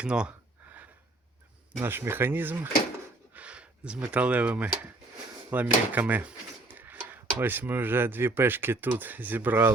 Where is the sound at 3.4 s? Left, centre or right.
Right.